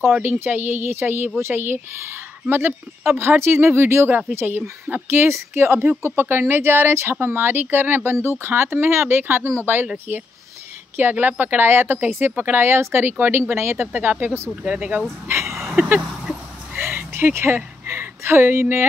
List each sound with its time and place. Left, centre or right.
0.1 s speech: right
5.0 s speech: right
11.0 s speech: right
14.5 s speech: centre
15.2 s speech: right
15.8 s a sound: right
16.7 s a sound: right
17.8 s speech: right